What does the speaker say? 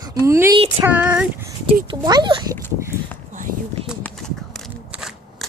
Me turn. Dude, why you hitting the car?